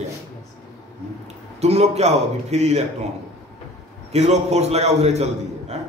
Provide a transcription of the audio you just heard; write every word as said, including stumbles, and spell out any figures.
गया। तुम लोग क्या हो अभी? फ्री इलेक्ट्रॉन हो, किधरों फोर्स लगा उधरे चल दिए हैं।